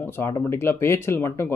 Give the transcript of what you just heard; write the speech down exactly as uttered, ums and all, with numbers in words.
So ஆட்டோமேட்டிக்கலாக பேச்சில் மட்டும்.